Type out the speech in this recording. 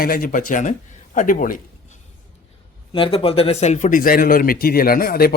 മൈലാഞ്ചി പച്ചയാണ്, അടിപൊളി. നേരത്തെ പോലെ തന്നെ സെൽഫ് ഡിസൈനുള്ള ഒരു മെറ്റീരിയലാണ്. അതേപോലെ.